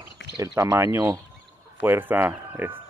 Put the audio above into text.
El tamaño, fuerza,